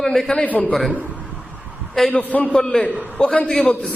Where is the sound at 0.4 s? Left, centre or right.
Left.